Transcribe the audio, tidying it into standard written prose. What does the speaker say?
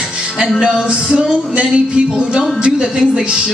And know so many people who don't do the things they should.